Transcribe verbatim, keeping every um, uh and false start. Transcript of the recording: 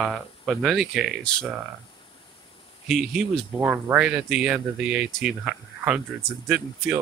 Uh, but in any case, uh, he, he was born right at the end of the eighteen hundreds and didn't feel